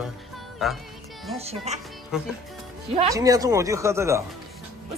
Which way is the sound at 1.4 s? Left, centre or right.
Centre.